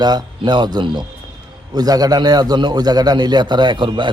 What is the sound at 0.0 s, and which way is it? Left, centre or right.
A man's voice, right.